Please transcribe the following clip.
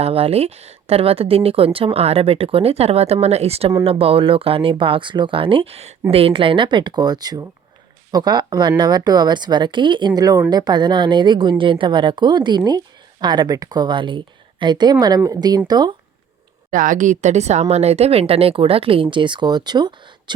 రావాలి. తర్వాత దీన్ని కొంచెం ఆరబెట్టుకొని తర్వాత మన ఇష్టమున్న బౌల్లో కానీ బాక్స్లో కానీ దేంట్లో అయినా పెట్టుకోవచ్చు. ఒక 1 అవర్ 2 అవర్స్ వరకు ఇందులో ఉండే పదన అనేది గుంజేంత వరకు దీన్ని ఆరబెట్టుకోవాలి. అయితే మనం దీంతో రాగి ఇత్తడి సామాన్ అయితే వెంటనే కూడా క్లీన్ చేసుకోవచ్చు.